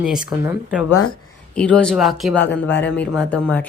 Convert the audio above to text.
చేసుకుందాం. ప్రభా, ఈరోజు వాక్య భాగం ద్వారా మీరు మాతో.